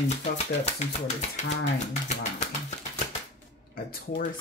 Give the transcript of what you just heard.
And fucked up some sort of timeline. A Taurus.